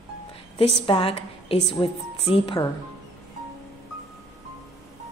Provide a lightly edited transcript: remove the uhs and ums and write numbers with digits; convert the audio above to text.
This bag is with zipper.